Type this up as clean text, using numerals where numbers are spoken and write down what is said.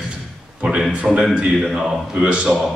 Från den tiden av USA.